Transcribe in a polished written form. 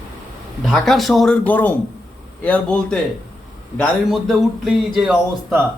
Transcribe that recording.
ঢাকার শহরের গরম এর বলতে গাড়ির মধ্যে উঠলেই যে অবস্থা।